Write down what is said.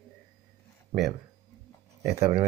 Bien, esta primera.